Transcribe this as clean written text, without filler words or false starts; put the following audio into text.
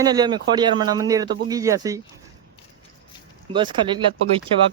Finally અમે ખોડિયારમાંના મંદિરે તો પૂગી ગયા છીએ. બસ ખાલી એટલા જ પગથિયા બાકી.